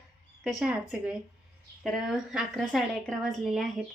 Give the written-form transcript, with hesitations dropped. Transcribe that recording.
कसे आहात सगळे? तर 11, 11:30 वाजलेले आहेत.